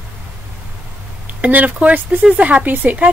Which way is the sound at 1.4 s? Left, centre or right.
Right.